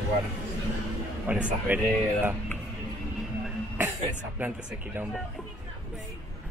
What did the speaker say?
Lugar con esas veredas, esas plantas, ese quilombo.